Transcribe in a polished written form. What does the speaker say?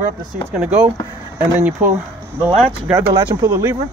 Up the seat's going to go, and then you pull the latch, grab the latch and pull the lever.